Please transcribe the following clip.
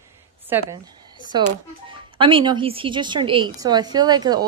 7. So, I mean, no, he just turned 8. So I feel like the